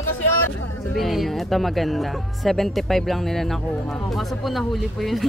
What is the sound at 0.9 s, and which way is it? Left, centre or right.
Speech, centre.